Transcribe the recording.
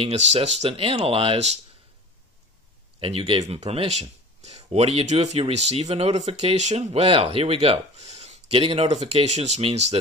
Assessed and analyzed, and you gave them permission. What do you do if you receive a notification? Well, here we go. Getting a notification means that